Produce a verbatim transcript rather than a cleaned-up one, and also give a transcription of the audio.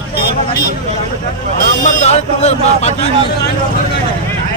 আমার গাড়ি পাঠিয়ে নিয়ে।